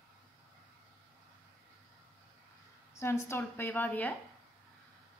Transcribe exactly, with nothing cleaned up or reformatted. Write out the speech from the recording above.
Så en stolpe i varje.